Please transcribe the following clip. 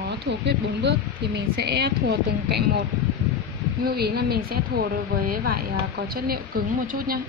Thùa khuyết 4 bước thì mình sẽ thùa từng cạnh một. Lưu ý là mình sẽ thùa đối với vải có chất liệu cứng một chút nhá.